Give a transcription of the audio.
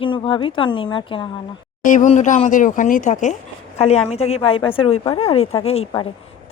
কিনবো ভাবি, তো আর নেমে আর কেনা হয় না। এই বন্ধুটা আমাদের ওখানেই থাকে, খালি আমি থাকি বাইপাসের ওই পারে আর এ থাকে এই পারে।